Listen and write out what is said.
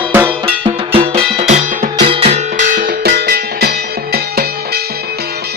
(no speech)